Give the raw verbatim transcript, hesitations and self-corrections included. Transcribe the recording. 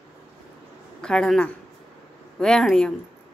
खड़ना वहणियम।